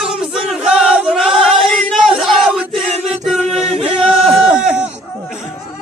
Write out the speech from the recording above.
ومصر خضراء ناس عاود.